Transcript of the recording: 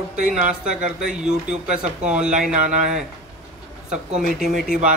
उठते ही नाश्ता करते ही यूट्यूब पे सबको ऑनलाइन आना है, सबको मीठी मीठी बात।